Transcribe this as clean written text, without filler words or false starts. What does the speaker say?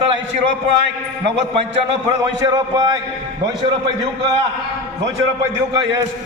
80 रुपये, 90, 95, परत 200 रुपये, 200 रुपये देऊ का? 200 रुपये देऊ का? येस.